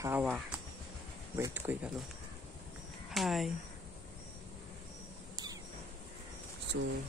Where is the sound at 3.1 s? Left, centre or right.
Centre.